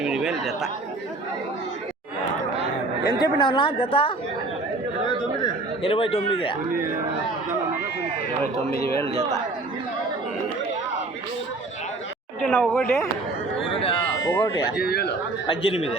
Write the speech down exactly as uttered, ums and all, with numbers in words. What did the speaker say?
ఎనిమిది వేలు జత. ఎంత చెప్పినావునా జత? ఇరవై తొమ్మిది. ఇరవై తొమ్మిది వేలు జత. చెప్తున్నావు ఒకటి ఒకటి పద్దెనిమిది.